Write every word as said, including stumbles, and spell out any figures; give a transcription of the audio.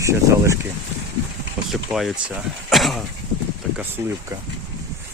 Ще залишки осипаються. Така сливка.